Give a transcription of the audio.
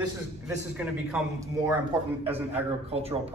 This is going to become more important as an agricultural